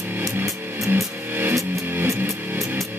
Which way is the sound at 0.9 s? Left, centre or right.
Right.